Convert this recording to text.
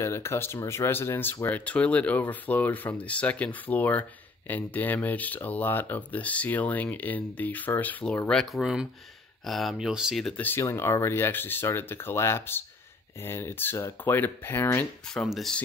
At a customer's residence where a toilet overflowed from the second floor and damaged a lot of the ceiling in the first floor rec room. You'll see that the ceiling already actually started to collapse, and it's quite apparent from the